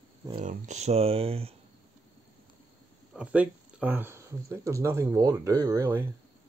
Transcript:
So I think there's nothing more to do really.